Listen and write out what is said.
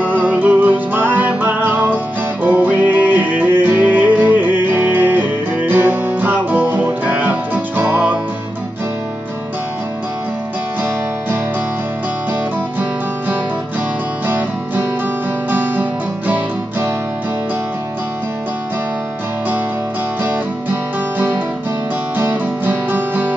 Lose my mouth, oh, if I won't have to talk.